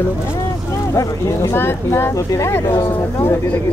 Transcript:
Claro, y no tiene que.